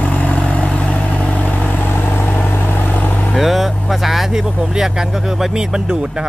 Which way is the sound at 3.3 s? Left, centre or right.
Centre.